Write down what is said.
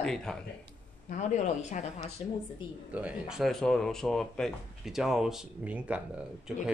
地毯。然后6楼以下的话是木质地。对，所以说如果说被比较敏感的，就可以。